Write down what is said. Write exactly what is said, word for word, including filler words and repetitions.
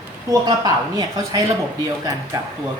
ตัวกระเป๋าเนี่ยเขาใช้ระบบเดียวกันกับตัว